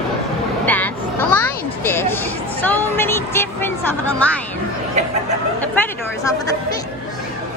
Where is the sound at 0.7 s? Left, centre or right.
Centre.